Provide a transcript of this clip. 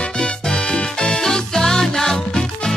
Susana.